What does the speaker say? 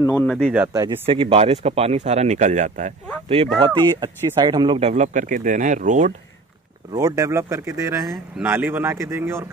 Known नदी जाता है, जिससे कि बारिश का पानी सारा निकल जाता है। तो ये बहुत ही अच्छी साइट हम लोग डेवलप करके दे रहे हैं। रोड डेवलप करके दे रहे हैं, नाली बना के देंगे और।